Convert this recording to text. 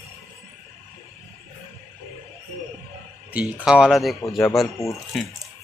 तीखा वाला देखो, जबलपुर।